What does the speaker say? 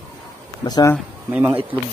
Basta may mga itlog.